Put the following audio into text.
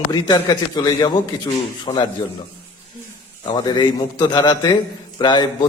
অমৃতার কাছে চলে যাব কিছু শোনার জন্য। আমাদের এই মুক্তধারাতে প্রায়।